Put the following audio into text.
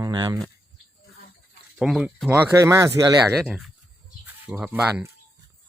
องน้ำเนี่ย ผมเพิ่งหัวเคยมาเสือแรกเลยเนี่ย ดูครับบ้าน